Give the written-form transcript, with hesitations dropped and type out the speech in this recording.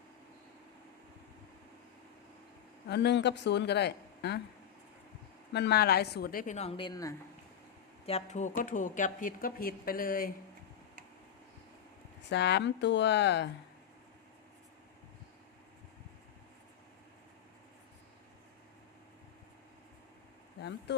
เอา1กับ0ก็ได้อะ มันมาหลายสูตรได้พี่น้องเด่นน่ะ จับถูกก็ถูก จับผิดก็ผิดไปเลย สามตัว สามตั